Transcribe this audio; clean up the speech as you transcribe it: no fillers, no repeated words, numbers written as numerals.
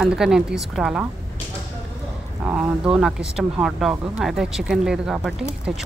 అందుకని నేను తీసుకురాలా. దో నాకు ఇష్టం హాట్ డాగ్, అయితే చికెన్ లేదు కాబట్టి తెచ్చు.